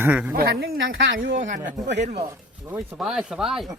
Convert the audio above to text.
หันยังนางข้างอยู่หันบ่เห็นบ่ โอ้ยสบายสบาย